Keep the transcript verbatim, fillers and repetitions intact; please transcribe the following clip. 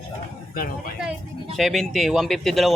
Gano'n ba yun? seventy, one fifty dalawa.